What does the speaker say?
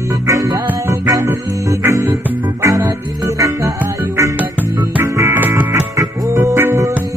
Kaya'y kainin para dili ra kaayo kani. Oy.